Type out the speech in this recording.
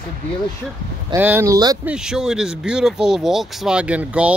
Dealership, and let me show you this beautiful Volkswagen Golf.